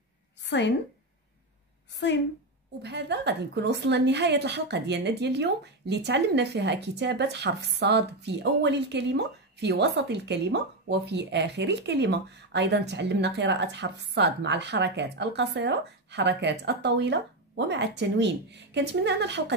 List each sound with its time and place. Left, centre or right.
0.4 s a woman's voice: left
2.8 s a woman's voice: right